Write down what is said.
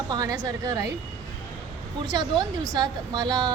पाहण्यासारखं राहील. पुढच्या 2 दिवसात मला.